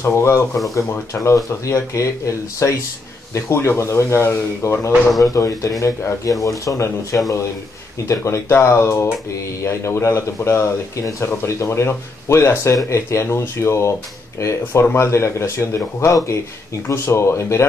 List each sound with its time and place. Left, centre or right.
0.0 s speech: left
5.2 s speech: left